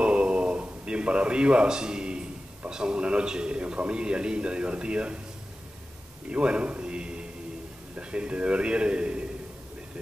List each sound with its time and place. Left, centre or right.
0.0 s speech: right
6.3 s a man's voice: right